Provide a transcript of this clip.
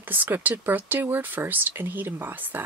The scripted birthday word first and heat emboss that.